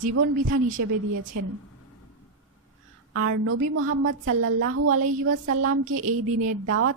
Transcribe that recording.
জীবন বিধান হিসেবে দিয়েছেন। আর নবী মুহাম্মদ সাল্লাল্লাহু আলাইহি ওয়াসাল্লামকে এই দিনের দাওয়াত।